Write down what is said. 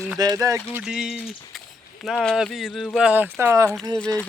ಗಂಧದ ಗುಡಿ ನಾವಿರುವ ಸ್ಥಾನವೇ.